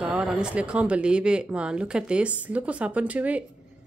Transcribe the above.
God, honestly, I can't believe it, man. Look at this. Look what's happened to it.